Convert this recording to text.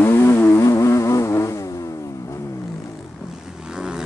(no speech)